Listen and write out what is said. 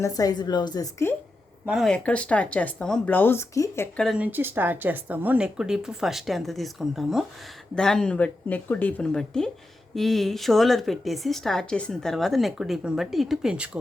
చిన్న సైజు బ్లౌజెస్కి మనం ఎక్కడ స్టార్ట్ చేస్తామో, బ్లౌజ్కి ఎక్కడ నుంచి స్టార్ట్ చేస్తామో, neck deep first ఎంత తీసుకుంటామో దాన్ని బట్టి, నెక్ డీప్ని బట్టి ఈ షోల్డర్ పెట్టేసి స్టార్ట్ చేసిన తర్వాత నెక్ డీప్ని బట్టి ఇటు పెంచుకోవాలి.